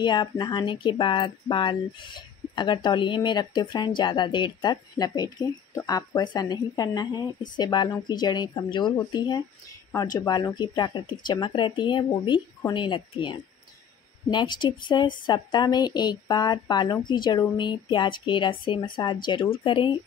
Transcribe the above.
आप नहाने के बाद बाल अगर तौलिए में रखते हो फ्रेंड ज़्यादा देर तक लपेट के, तो आपको ऐसा नहीं करना है। इससे बालों की जड़ें कमज़ोर होती है और जो बालों की प्राकृतिक चमक रहती है वो भी खोने लगती है। नेक्स्ट टिप्स है, सप्ताह में एक बार बालों की जड़ों में प्याज के रस से मसाज ज़रूर करें।